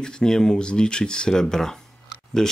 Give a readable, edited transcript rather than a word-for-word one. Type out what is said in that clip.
Nikt nie mógł zliczyć srebra. Gdyż